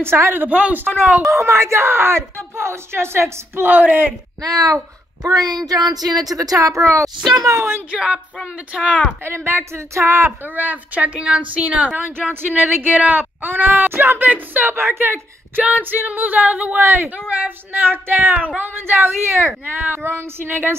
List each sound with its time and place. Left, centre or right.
0.0 s speech: right
1.2 s speech: right
3.7 s speech: right
4.4 s a woman's voice: right
7.9 s a sound: centre
8.7 s speech: centre
9.2 s speech: right
10.4 s speech: right
11.0 s speech: right
15.6 s speech: right